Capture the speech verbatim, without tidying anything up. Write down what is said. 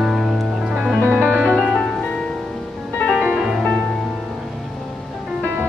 (no speech)